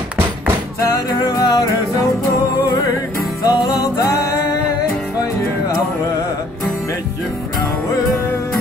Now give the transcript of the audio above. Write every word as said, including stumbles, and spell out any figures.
Zuiderwoude zo mooi, zal altijd van je houden, met je vrouwen.